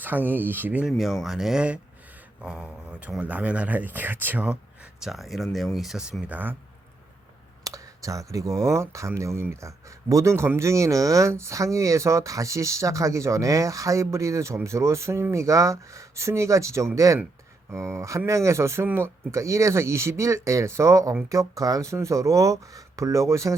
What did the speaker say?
상위 21명 안에 정말 남의 나라 얘기 같죠. 자, 이런 내용이 있었습니다. 자, 그리고 다음 내용입니다. 모든 검증인은 상위에서 다시 시작하기 전에 하이브리드 점수로 순위가 지정된 한 명에서 20, 그러니까 1에서 21에서 엄격한 순서로 블록을